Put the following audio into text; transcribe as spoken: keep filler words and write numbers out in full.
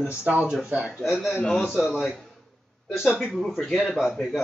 Nostalgia factor. And then Mm. also, like, there's some people who forget about Big